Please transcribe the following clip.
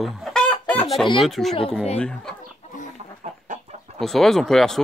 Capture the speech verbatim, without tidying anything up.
Sa meute, ou je sais pas comment on dit. Bon, ça va, ils ont pas l'air sauvages.